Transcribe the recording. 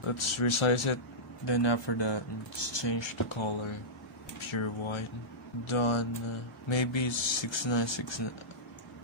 Let's resize it. Then after that, let's change the color, pure white. Done. Maybe 6969.